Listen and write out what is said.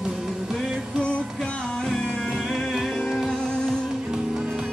Me dejo caer.